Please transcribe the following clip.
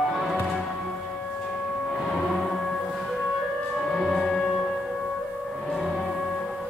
(no speech)